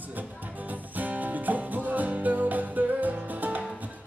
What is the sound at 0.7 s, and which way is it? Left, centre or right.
Music, right.